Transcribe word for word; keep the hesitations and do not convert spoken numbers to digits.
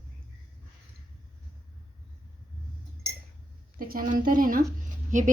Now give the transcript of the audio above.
त्याच्यानंतर आहे ना हे.